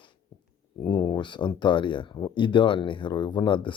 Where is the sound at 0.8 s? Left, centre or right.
Centre.